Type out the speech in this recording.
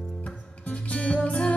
She rolls her